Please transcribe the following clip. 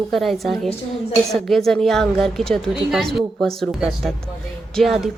करायचा आहे ते सगळेजण या अंगारकी चतुर्थीपासून उपवास सुरू करतात. जे आधी.